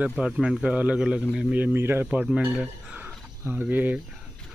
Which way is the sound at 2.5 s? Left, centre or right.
Centre.